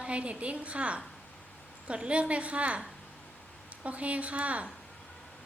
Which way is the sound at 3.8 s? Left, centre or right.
Right.